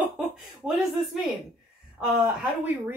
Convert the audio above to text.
What does this mean? How do we